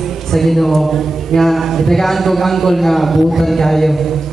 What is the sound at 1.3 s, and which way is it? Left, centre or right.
A man's voice, centre.